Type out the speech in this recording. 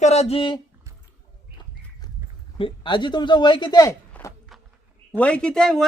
नमस्कार आजी. आजी, तुमचं वय किती आहे? वय किती आहे? वय?